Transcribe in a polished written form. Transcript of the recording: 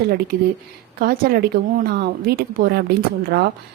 அடிக்குது. காய்ச்சல் அடிக்கவும் நான் வீட்டுக்கு போகிறேன் அப்படின்னு சொல்கிறா.